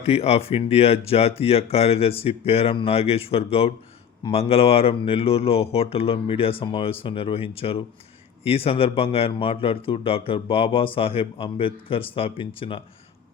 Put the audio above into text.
Party of India జాతీయ కార్యదర్శి పేరం నాగేశ్వర్ గౌడ్ మంగళవారం నెల్లూరులో ఓ హోటల్లో మీడియా సమావేశం నిర్వహించారు. ఈ సందర్భంగా ఆయన మాట్లాడుతూ డాక్టర్ బాబాసాహెబ్ అంబేద్కర్ స్థాపించిన.